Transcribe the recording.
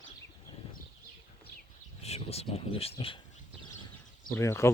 Şu kısım arkadaşlar. Buraya.